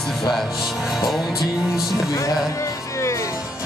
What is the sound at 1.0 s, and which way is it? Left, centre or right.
Music, centre.